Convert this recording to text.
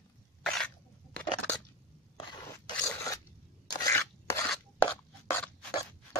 (no speech)